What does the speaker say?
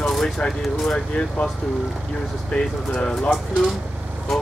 Whose idea it was to use the space of the log flume.